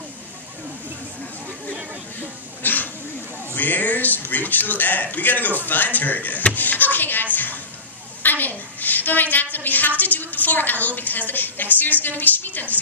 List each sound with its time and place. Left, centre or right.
2.6 s dog: left
3.5 s a woman's voice: left
7.3 s a sound: left
8.2 s a woman's voice: left